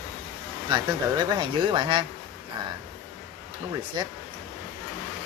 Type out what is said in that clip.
Rồi tương tự đối với hàng dưới các bạn ha. Nút reset.